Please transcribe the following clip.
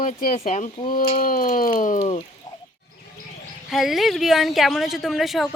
হচ্ছে shampoo. Hello everyone, কেমন আছো তোমরা সকলে?